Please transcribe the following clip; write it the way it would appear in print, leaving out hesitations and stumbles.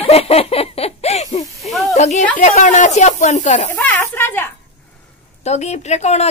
ତ ଗିଫ୍ଟ ରେ କଣ ଅଛି, ଓପନ କର। ତ ଗିଫ୍ଟ ରେ କଣ?